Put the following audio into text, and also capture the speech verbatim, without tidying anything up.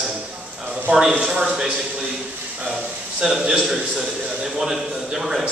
And uh, the party in charge basically uh, set up districts that uh, they wanted uh, Democratic.